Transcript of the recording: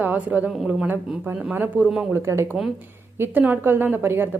ஆசீர்வாதம் உங்களுக்கு மனப்பூர்வமாக உங்களுக்கு கிடைக்கும். இத்தனை நாட்கள் தான் அந்த பரிகாரத்தை.